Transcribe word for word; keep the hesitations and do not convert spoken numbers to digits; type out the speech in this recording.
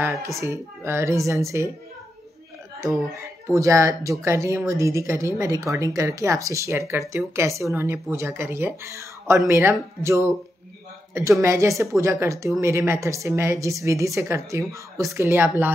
किसी रीज़न से। तो पूजा जो कर रही है वो दीदी कर रही है, मैं रिकॉर्डिंग करके आपसे शेयर करती हूँ कैसे उन्होंने पूजा करी है। और मेरा जो जो मैं जैसे पूजा करती हूँ, मेरे मेथड से, मैं जिस विधि से करती हूँ, उसके लिए आप लास्ट।